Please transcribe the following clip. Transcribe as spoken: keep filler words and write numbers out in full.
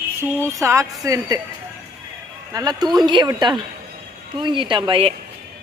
Shoe சாக்ஸுன்ட்டு நல்லா தூங்கியே விட்டான், தூங்கிட்டான் பையன்.